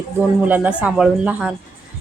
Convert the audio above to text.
दोन मुलांना सांभाळून लहान.